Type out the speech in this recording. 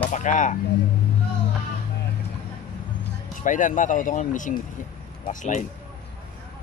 Bapaka. Spaidan ba tau tongan mising last line.